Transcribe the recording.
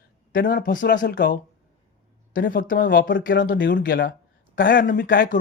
त्याने मला फसवलं असेल का हो? त्याने फक्त माझा वापर केला आणि तो निघून गेला. काय अण्णा, मी काय करू?